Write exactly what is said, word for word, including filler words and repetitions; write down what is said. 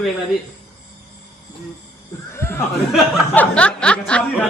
เพลงอะไรพี่ ชอบที่